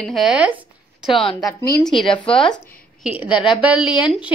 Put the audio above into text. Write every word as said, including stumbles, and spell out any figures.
In his turn. That means he refers he, the rebellion.